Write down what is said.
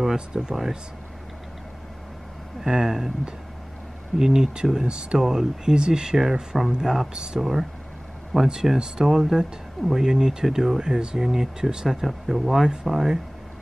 iOS device, and you need to install EasyShare from the App Store. Once you installed it, what you need to do is you need to set up the Wi-Fi.